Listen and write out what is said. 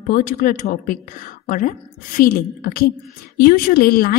Particular topic or a feeling. Okay, usually.